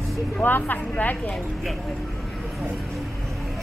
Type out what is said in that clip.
واخا حبيبه كاين.